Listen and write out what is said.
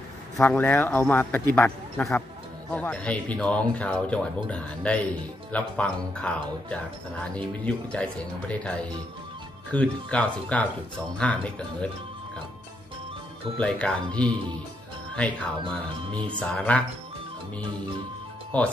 ฟังแล้วเอามาปฏิบัตินะครับ เพราะว่า อยากจะให้พี่น้องชาวจังหวัดมุกดาหารได้รับฟังข่าวจากสถานีวิทยุกระจายเสียงแห่งประเทศไทย คลื่น 99.25 เมกะเฮิรตซ์ครับ ทุกรายการที่ให้ข่าวมามีสาระ มี ข้อ